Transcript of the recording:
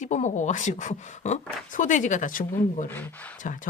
씹어 먹어가지고 어? 소돼지가 다 죽은 거를. 자,